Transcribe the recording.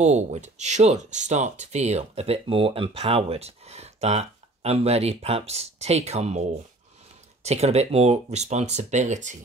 Forward, should start to feel a bit more empowered, that I'm ready to perhaps take on more, take on a bit more responsibility.